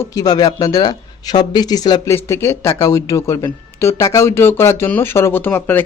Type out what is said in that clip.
কিভাবে আপনারা সব best seller place থেকে টাকা উইথড্র করবেন। তো টাকা উইথড্র করার জন্য সর্বপ্রথম আপনারা